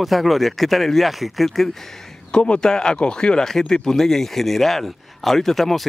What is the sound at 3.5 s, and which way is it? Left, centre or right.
Speech, centre.